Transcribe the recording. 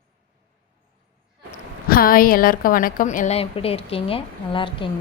Hi, எல்லாருக்கும் வணக்கம். எல்லாம் எப்படி இருக்கீங்க? நல்லா இருக்கீங்களா?